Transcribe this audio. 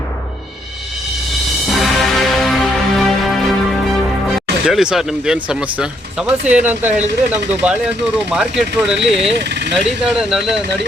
ಹೇಳಿ ಸರ್, ನಿಮ್ದು ಏನು ಸಮಸ್ಯೆ? ಸಮಸ್ಯೆ ಏನಂತ ಹೇಳಿದ್ರೆ, ನಮ್ಮದು ಬಾಳೆಹೊನ್ನೂರು ಮಾರ್ಕೆಟ್ ರೋಡಲ್ಲಿ.